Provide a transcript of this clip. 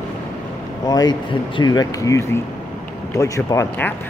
I tend to use the Deutsche Bahn app.